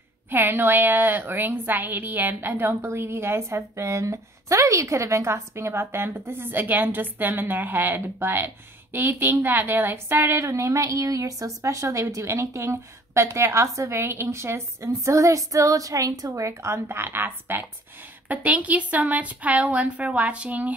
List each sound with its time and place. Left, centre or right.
0.3 s a woman's voice: right
10.4 s a woman's voice: right
18.3 s speech: right